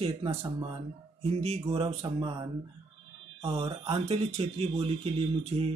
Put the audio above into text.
चेतना सम्मान, हिंदी गौरव सम्मान और आंचलिक क्षेत्रीय बोली के लिए मुझे।